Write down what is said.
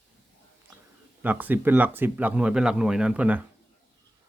หลักสิบเป็นหลักสิบหลักหน่วยเป็นหลักหน่วยนั้นเพื่อนนะ